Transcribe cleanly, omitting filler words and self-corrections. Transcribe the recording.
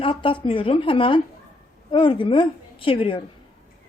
Atlatmıyorum. Hemen örgümü çeviriyorum.